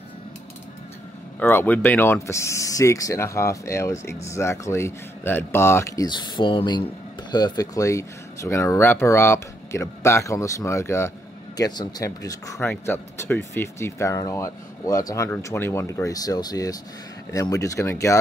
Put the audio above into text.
All right, we've been on for 6.5 hours exactly. That bark is forming perfectly. So we're going to wrap her up, get her back on the smoker, get some temperatures cranked up to 250 Fahrenheit, or that's 121 degrees Celsius. And then we're just going to go.